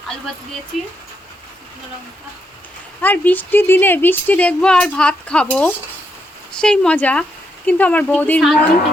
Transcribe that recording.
আলু ভাত দিয়েছি, শুকনো লঙ্কা। আর বৃষ্টি দিনে বৃষ্টি দেখবো আর ভাত খাবো, সেই মজা। কিন্তু আমার বৌদির মন।